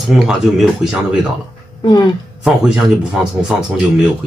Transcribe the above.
葱的话就没有茴香的味道了。嗯。放茴香就不放葱，放葱就没有茴。